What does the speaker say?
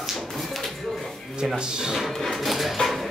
手なし。